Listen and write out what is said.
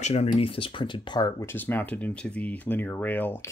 Underneath this printed part, which is mounted into the linear rail.